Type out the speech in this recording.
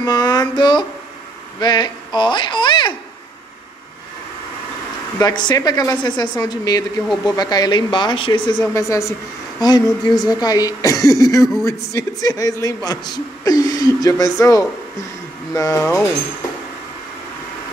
Mando. Vem. Olha, olha. Dá sempre aquela sensação de medo que o robô vai cair lá embaixo. E vocês vão pensar assim: ai meu Deus, vai cair. R$ 800 lá embaixo. Já pensou? Não.